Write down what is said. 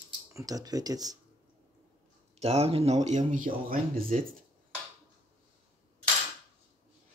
Und das wird jetzt da genau irgendwie hier auch reingesetzt.